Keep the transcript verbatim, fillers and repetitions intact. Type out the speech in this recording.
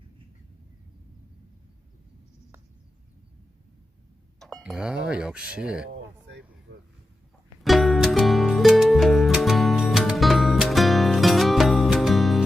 아, 역시.